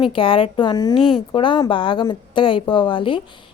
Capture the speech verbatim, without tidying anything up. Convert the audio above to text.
మీ carrot అన్నీ కూడా బాగా మెత్తగా అయిపోవాలి.